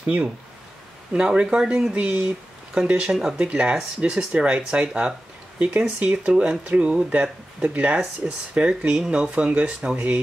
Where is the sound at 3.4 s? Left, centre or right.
Right.